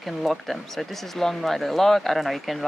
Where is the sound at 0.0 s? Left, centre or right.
Centre.